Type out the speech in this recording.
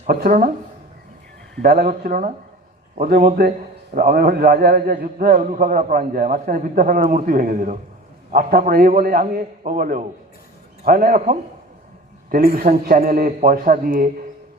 হচ্ছিল না? ডায়লগ হচ্ছিল না ওদের মধ্যে? আমি বলি রাজা রাজা যুদ্ধ হয়, উলু খাগড়া প্রাণ যায়, মাঝখানে বিদ্যাসাগরের মূর্তি ভেঙে দিল। আর তারপরে এ বলে আমি, ও বলে ও, হয় না এরকম? টেলিভিশন চ্যানেলে পয়সা দিয়ে।